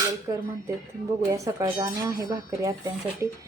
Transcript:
कर म्हणते, बघूया सकाळचं. आणि आहे भाकरी आत्यांसाठी.